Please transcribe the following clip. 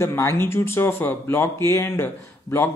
The magnitudes of block A and block